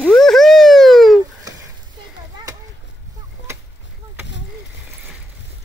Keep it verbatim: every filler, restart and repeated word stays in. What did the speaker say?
Woohoo!